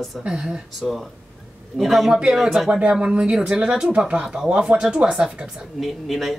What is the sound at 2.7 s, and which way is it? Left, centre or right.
Speech, centre.